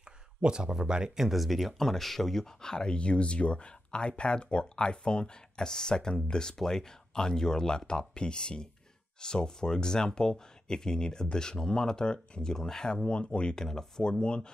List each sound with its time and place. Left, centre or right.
0.4 s speech: right
1.1 s speech: centre
12.9 s speech: left
14.2 s speech: left